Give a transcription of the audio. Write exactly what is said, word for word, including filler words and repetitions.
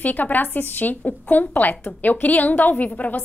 Fica pra assistir o completo, eu criando ao vivo pra vocês.